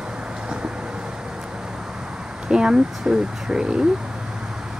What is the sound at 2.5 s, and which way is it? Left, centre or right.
Speech, centre.